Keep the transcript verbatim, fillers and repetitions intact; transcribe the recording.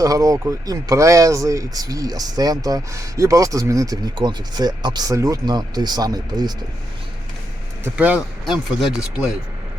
Року, Імпрези, X V, Ascenta і просто змінити в ній конфіг. Це абсолютно той самий пристрій. Тепер M F D дисплей.